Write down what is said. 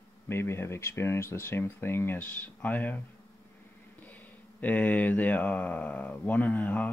Maybe have experienced the same thing as I have. There are 1.5.